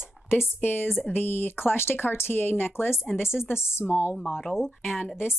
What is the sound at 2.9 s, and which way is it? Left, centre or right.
Speech, centre.